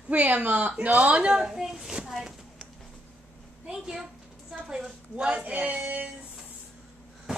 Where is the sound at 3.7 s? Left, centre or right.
Centre.